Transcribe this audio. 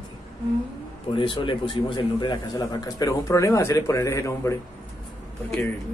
Por eso le pusimos el nombre de la Casa de las Vacas. Pero es un problema hacerle poner ese nombre, porque